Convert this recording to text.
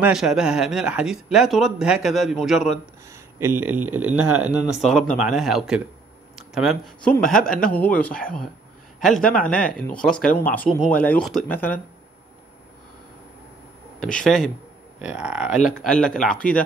شابهها من الأحاديث لا ترد هكذا بمجرد اننا استغربنا معناها أو كده. تمام. ثم هب انه هو يصححها، هل ده معناه انه خلاص كلامه معصوم هو لا يخطئ مثلا؟ مش فاهم. قال لك العقيدة.